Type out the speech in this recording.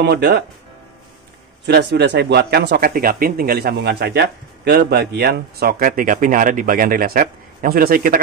Mode sudah saya buatkan soket 3 pin, tinggal disambungkan saja ke bagian soket 3 pin yang ada di bagian relay set yang sudah kita.